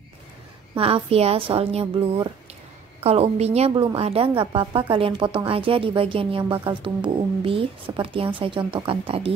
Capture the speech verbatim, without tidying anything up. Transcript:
Maaf ya, soalnya blur. Kalau umbinya belum ada, nggak apa-apa, kalian potong aja di bagian yang bakal tumbuh umbi, seperti yang saya contohkan tadi.